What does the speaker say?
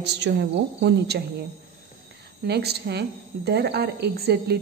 जो है वो होनी चाहिए। नेक्स्ट है there are exactly.